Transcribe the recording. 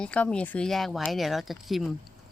นี่ก็มีซื้อแยกไว้เดี๋ยวเราจะชิม